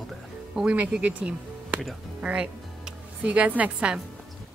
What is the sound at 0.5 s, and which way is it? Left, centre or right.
A woman's voice, centre.